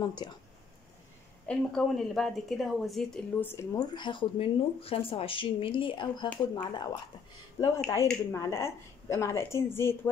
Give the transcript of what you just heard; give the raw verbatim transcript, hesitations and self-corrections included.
المنطقة. المكون اللي بعد كده هو زيت اللوز المر، هاخد منه خمسة وعشرين ملي أو هاخد معلقة واحدة. لو هتعاير بالمعلقة يبقى معلقتين زيت.